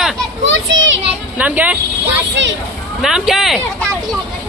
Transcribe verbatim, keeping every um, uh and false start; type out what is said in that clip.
खुशी। नाम क्या है? नाम क्या है?